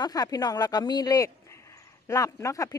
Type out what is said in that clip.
นาะค่ะพี่น้อง แล้วก็มีเลขลับเนาะค่ะพี่